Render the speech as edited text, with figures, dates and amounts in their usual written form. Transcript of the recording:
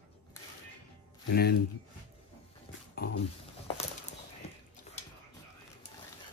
And then